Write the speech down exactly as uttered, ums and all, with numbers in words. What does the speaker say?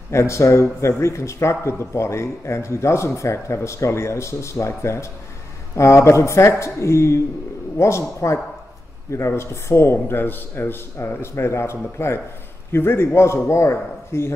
And so they've reconstructed the body, and he does in fact have a scoliosis like that. Uh, but in fact, he wasn't quite, you know, as deformed as, as uh, is made out in the play. He really was a warrior. He had